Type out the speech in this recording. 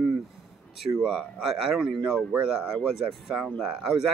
To I don't even know where that I was. I found that. I was